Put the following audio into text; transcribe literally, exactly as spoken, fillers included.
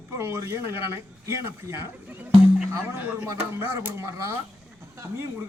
இப்போ ஒரு ஏனங்கிறானே, ஏன பையன், அவனும் கொடுக்க மாட்டான், மேலே கொடுக்க மாட்டான், நீ கொடுக்க.